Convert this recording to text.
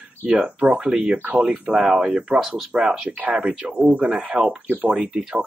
Your broccoli, your cauliflower, your Brussels sprouts, your cabbage are all going to help your body detoxify.